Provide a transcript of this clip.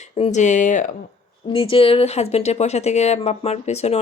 যে নিজের হাজব্যান্ডের পয়সা থেকে বাপ মার পেছনে।